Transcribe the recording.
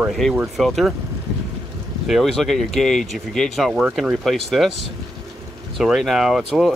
A Hayward filter. So you always look at your gauge. If your gauge's not working, replace this. So right now it's a little.